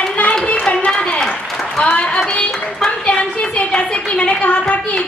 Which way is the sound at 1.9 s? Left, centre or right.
Left.